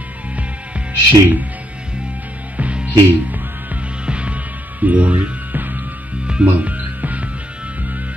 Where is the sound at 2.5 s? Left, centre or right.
Right.